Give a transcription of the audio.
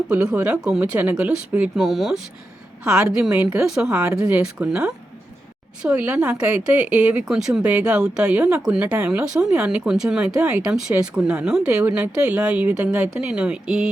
పులిహోర, కొమ్ము శనగలు, sweet momos, హారది main కదా, so హారది చేసుకున్నా. సో ఇలా నాకైతే ఏవి కొంచెం బేగా అవుతాయో నాకున్న టైంలో, సో నేను అన్ని కొంచెం అయితే ఐటమ్స్ చేసుకున్నాను. దేవుడిని అయితే ఇలా ఈ విధంగా అయితే నేను ఈ